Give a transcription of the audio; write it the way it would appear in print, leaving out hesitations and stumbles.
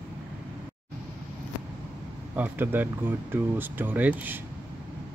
After that, go to storage.